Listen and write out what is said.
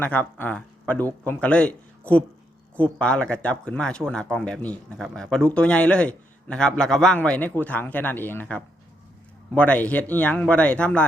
นะครับปลาดุกผมก็เลยคุบปลาแล้วก็จับขึ้นมาโชว์หน้ากล้องแบบนี้นะครับปลาดุกตัวใหญ่เลยนะครับแล้วก็วางไว้ในคูถังแค่นั้นเองนะครับ บ่ได้เฮ็ดอิหยังบ่ได้ทำลาย